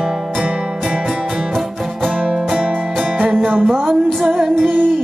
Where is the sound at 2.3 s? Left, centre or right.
Centre.